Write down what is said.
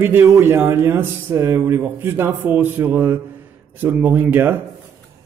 Vidéo, il y a un lien si vous voulez voir plus d'infos sur le moringa.